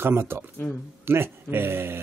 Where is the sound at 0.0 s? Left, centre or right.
Right.